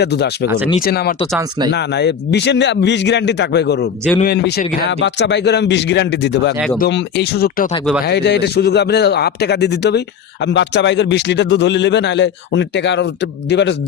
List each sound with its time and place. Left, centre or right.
0.0 s speech: left